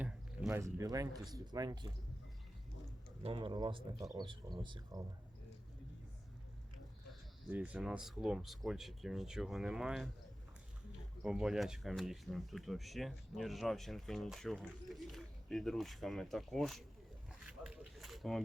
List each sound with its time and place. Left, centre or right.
0.0 s a sound: centre
1.3 s speech: centre
3.2 s speech: right
7.1 s speech: centre
11.2 s speech: centre
17.6 s a sound: centre